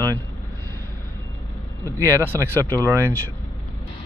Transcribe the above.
But yeah, that's an acceptable range.